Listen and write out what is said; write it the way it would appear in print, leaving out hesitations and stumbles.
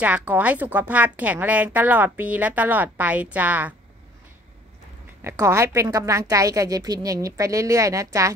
จ้ะขอให้สุขภาพแข็งแรงตลอดปีและตลอดไปจ้า ขอให้เป็นกำลังใจกับยายพินอย่างนี้ไปเรื่อยๆนะจ๊ะ